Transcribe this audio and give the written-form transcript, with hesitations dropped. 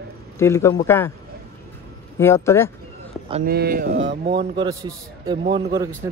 टेलिकमको कहाँ? यहीँ अत्तरिया। अनि मोहनको र कृष्ण।